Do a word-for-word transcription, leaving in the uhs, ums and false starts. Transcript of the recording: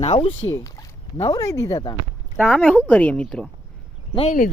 આવું છે, નવરાઈ દીધા તાણ. તો અમે શું કરીએ મિત્રો? નહીં લીધા.